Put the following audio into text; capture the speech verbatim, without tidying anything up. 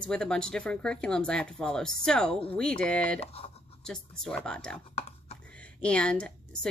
With a bunch of different curriculums I have to follow. So we did just the store-bought dough. And so